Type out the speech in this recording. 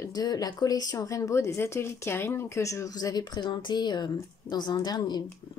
De la collection Rainbow des ateliers de Karine que je vous avais présenté dans un dernier.